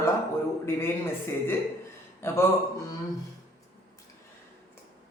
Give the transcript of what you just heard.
ഒരു divine message. അപ്പോൾ.